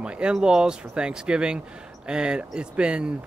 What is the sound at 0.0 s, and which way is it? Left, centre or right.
Speech, centre.